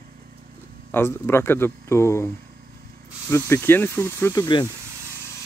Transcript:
As brocas do fruto pequeno e fruto grande.